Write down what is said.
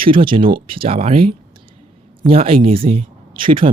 ချွေးထွက်ခြင်းတို့ဖြစ်ကြပါတယ်။ညအိပ်နေစဉ်ချွေးထွက်